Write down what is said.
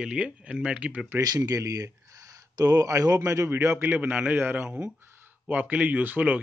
लिए, NMAT की preparation के लिए। तो I hope मैं जो वीडियो आपके लिए बनाने जा रहा हूँ वो आपके लिए यूज़फुल होगी।